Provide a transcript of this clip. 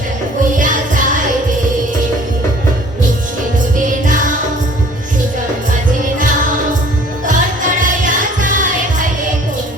বইয়া যায় রে। রূপসী নদীর নাও, সুজন মাঝির নাও, তরতরাইয়া যায় হায়রে কোন।